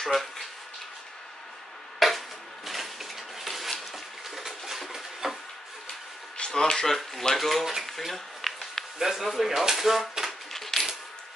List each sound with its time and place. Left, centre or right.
0.0 s speech: centre
2.0 s a sound: centre
6.3 s speech: centre
7.3 s speech: centre
7.8 s a sound: centre
8.9 s speech: centre
10.5 s typewriter: centre